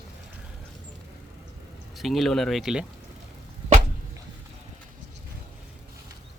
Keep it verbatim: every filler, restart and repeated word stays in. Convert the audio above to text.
Single owner వెహికలే.